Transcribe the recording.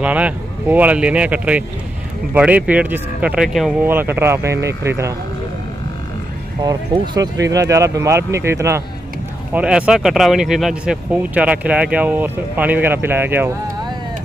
लाना है वो वाला लेने हैं कटरे। बड़े पेट जिस कटरे के हों वो वाला कटरा आपने नहीं ख़रीदना, और खूबसूरत ख़रीदना, ज़्यादा बीमार भी नहीं ख़रीदना, और ऐसा कटरा भी नहीं ख़रीदना जिसे खूब चारा खिलाया गया हो और पानी वगैरह पिलाया गया हो।